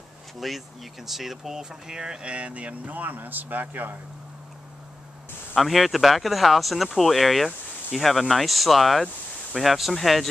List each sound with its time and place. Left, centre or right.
0.4 s speech: centre; by 4.0 s right
5.6 s speech: centre